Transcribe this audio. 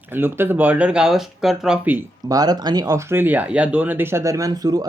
नुकतंच border Gavaskar trophy Bharat आणि Australia या दोन देशादरम्यान सुरू.